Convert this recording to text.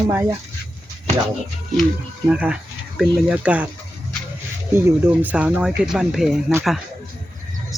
มายัง ยังครับ นะคะ เป็นบรรยากาศ ที่อยู่โดมสาวน้อยเพชรบ้านแพงนะคะ